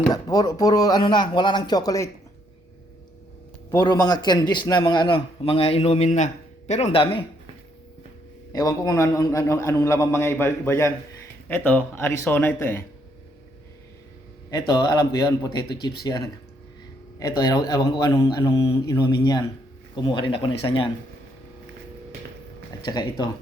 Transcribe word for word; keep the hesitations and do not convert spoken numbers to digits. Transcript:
Puro, puro ano na, wala nang chocolate. Puro mga candies na, mga ano, mga inumin na. Pero ang dami. Ewan ko kung anong, anong, anong laman mga iba, iba yan. Ito, Arizona ito eh. Ito, alam ko yan, potato chips yan. Ito, ewan ko anong, anong inumin yan. Kumuha rin ako ng isa niyan. At saka ito.